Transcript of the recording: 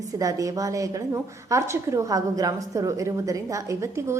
ದೇವಾಲಯಗಳನ್ನು ಅರ್ಚಕರು ಹಾಗೂ ಗ್ರಾಮಸ್ಥರು ಇರುವುದರಿಂದ ಇವತ್ತಿಗೂ.